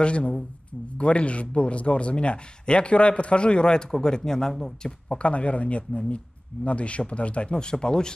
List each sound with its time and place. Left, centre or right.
0.0 s a man's voice: left; by 4.9 s centre
5.1 s speech: left
7.5 s a man's voice: centre